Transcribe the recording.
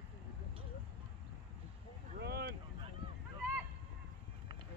Run.